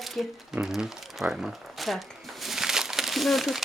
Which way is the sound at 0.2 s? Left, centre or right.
Centre.